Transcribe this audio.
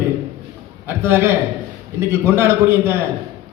அடுத்ததாக இன்றைக்கு கொண்டாடக்கூடிய இந்த